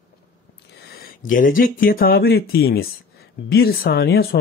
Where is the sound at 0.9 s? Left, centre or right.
Left.